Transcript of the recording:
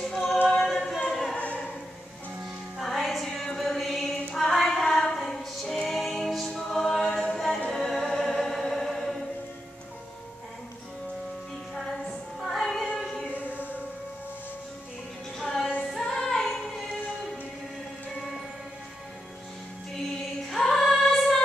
For the better. I do believe I have been changed for the better. And because I knew you, because I knew you, because.